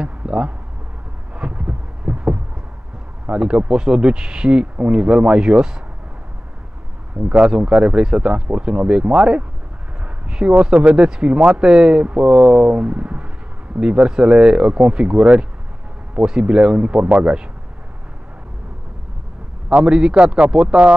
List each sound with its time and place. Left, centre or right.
0.0 s a sound: centre
1.3 s heart sounds: centre
3.3 s speech: centre
7.3 s speech: centre
10.0 s a sound: centre
10.5 s speech: right
19.7 s speech: right